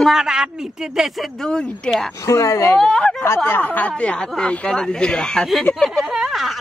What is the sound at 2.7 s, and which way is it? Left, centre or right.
Speech, centre.